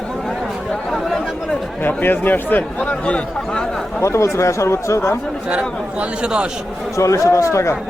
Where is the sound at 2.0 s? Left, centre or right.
Left.